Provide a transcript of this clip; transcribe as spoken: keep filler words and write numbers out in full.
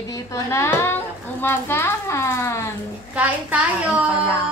Dito ng umagahan. Kain tayo!